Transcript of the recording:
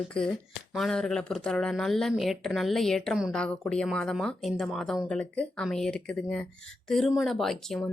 மாணவர்களை பொறுத்தளவில் நல்ல ஏற்றம் உண்டாகக்கூடிய மாதமாக இந்த மாதம் உங்களுக்கு அமைய இருக்குதுங்க. திருமண பாக்கியம்.